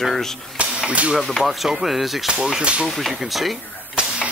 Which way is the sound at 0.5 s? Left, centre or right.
Right.